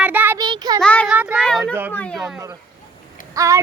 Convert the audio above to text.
Arda abinin kanalında. Like atmayı Arda abinin unutmayın. canları.